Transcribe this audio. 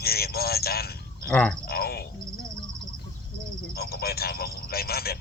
นี่บ่อาจารย์ เอา เขาก็บ่ได้ถามว่าได้มาแบบ